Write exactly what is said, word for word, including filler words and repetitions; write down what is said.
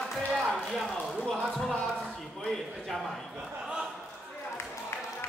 J R 一样哦，如果他抽到他自己，我也再加码一个。